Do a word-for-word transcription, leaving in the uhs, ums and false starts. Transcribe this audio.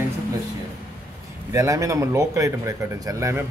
Plus sheer. இது எல்லாமே நம்ம local item curtains எல்லாமே.